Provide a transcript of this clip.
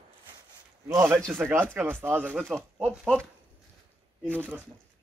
Glava već je zagackana staza, gledaj to, hop, hop. I unutra smo.